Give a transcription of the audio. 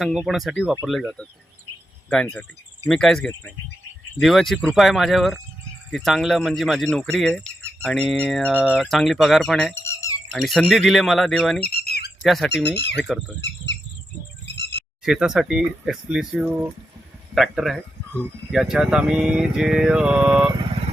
संगोपनासाठी वापरले जातात गायींसाठी. मी काहीच घेत नाही. देवाची कृपा आहे माझ्यावर की चांगलं म्हणजे माझी नोकरी आहे आणि चांगली पगार पण आहे आणि संधी दिले मला देवानी, त्यासाठी मी हे करतो आहे. शेतासाठी एक्सक्लुसिव्ह ट्रॅक्टर आहे. याच्यात आम्ही जे